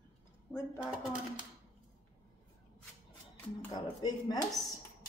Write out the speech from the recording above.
Lid back on. I've got a big mess.